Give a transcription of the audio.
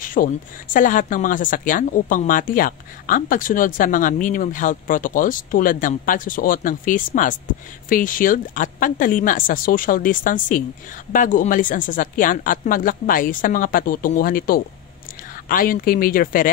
Sa lahat ng mga sasakyan upang matiyak ang pagsunod sa mga minimum health protocols tulad ng pagsusuot ng face mask, face shield at pagtalima sa social distancing bago umalis ang sasakyan at maglakbay sa mga patutunguhan nito. Ayon kay Major Ferrer,